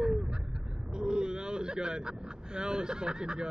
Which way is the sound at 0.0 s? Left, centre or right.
Right.